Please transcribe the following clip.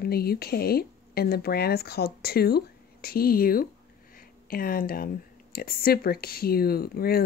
From the UK, and the brand is called Tu, T-U, and it's super cute. Really.